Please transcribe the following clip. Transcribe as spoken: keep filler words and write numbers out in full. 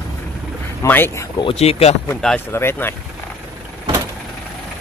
Máy của chiếc Hyundai Starex này.